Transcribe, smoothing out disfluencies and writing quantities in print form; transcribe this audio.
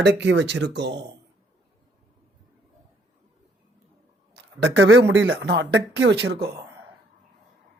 அடக்கி வச்சிருக்கோம். அடக்கவே முடியல, ஆனால் அடக்கி வச்சிருக்கோம்.